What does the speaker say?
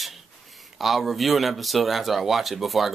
I'll review an episode after I watch it before I